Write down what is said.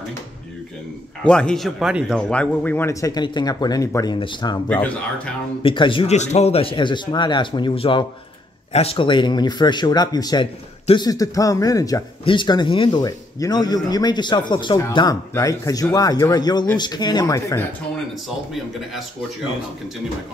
You can ask Well, he's your buddy, though. Why would we want to take anything up with anybody in this town, bro? Because our town. Because you just told us as a smartass when you was all escalating when you first showed up, you said, this is the town manager. He's going to handle it. You know, you made yourself look so dumb, right? Because you are. You're a loose cannon, my friend. If you want to take that tone and insult me, I'm going to escort you out and I'll continue my